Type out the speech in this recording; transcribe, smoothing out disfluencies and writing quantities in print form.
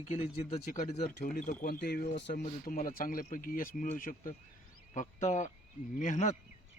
केली, जिद्द चिकाटी जर ठेवली तर कोणत्याही व्यवसायामध्ये तुम्हाला चांगल्यापैकी यश मिळू शकतं. फक्त मेहनत.